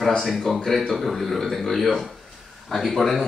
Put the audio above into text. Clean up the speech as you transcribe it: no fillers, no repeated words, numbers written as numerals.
Frase en concreto, que es un libro que tengo yo, aquí ponen un